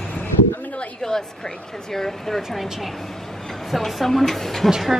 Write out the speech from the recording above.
I'm gonna let you go last, Craig, because you're the returning champ. So will someone turn